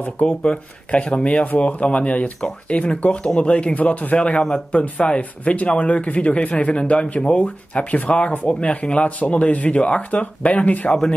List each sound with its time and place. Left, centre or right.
0.4 s speech: left
10.9 s speech: centre